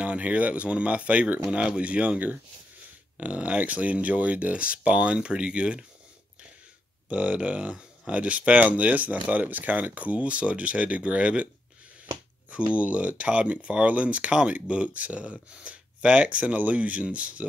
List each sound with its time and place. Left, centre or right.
0.0 s speech: right
7.1 s speech: right
12.4 s speech: right